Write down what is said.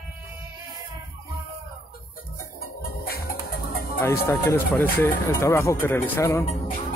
Ahí está, ¿qué les parece el trabajo que realizaron?